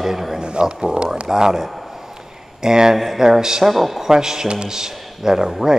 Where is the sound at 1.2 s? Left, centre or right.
Centre.